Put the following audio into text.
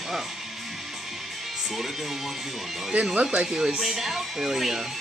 Wow. Didn't look like he was really.